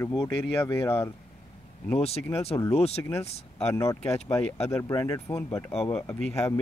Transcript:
Remote area where are no signals or low signals are not catch by other branded phone, but we have.